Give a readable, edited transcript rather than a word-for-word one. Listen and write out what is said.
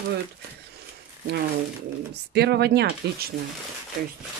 С первого дня отлично. То есть.